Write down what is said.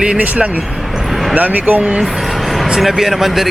Linis lang eh. Dami kong sinabihan naman.